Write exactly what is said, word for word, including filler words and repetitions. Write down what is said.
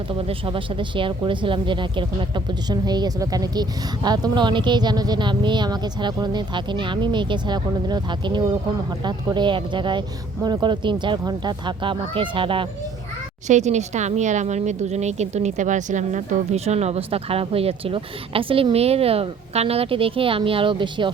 তোমাদের সবার সাথে শেয়ার করেছিলাম যে না কীরকম একটা পজিশন হয়ে গেছিলো। কেন কি তোমরা অনেকেই জানো যে না মেয়ে আমাকে ছাড়া কোনো দিন থাকেনি, আমি মেয়েকে ছাড়া কোনো দিনও থাকিনি। ওরকম হঠাৎ করে এক জায়গায় মনে করো তিন চার ঘন্টা থাকা আমাকে ছাড়া, সেই জিনিসটা আমি আর আমার মেয়ে দুজনেই কিন্তু নিতে পারছিলাম না। তো ভীষণ অবস্থা খারাপ হয়ে যাচ্ছিলো। অ্যাকচুয়ালি মেয়ের কান্নাকাটি দেখে আমি আরও বেশি।